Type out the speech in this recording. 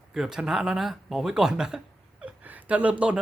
เกือบชนะแล้วนะ บอกไว้ก่อนนะ ถ้าเริ่มต้นนะ